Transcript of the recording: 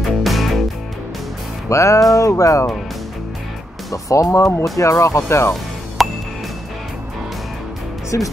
Well, well, the former Mutiara Hotel seems